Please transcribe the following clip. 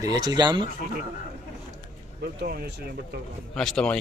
Yechilganmi? Bir tomon yechilgan, bir tomon. Mana shu tomon.